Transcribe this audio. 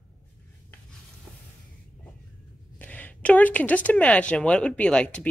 George can just imagine what it would be like to be